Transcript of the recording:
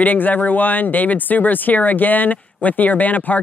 Greetings, everyone. David Subers here again with the Urbana Park